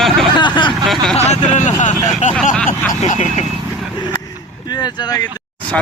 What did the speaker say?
ಏ, ಚೆನ್ನಾಗಿತ್ತು.